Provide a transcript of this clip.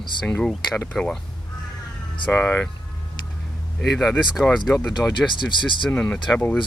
Single caterpillar. So either this guy's got the digestive system and metabolism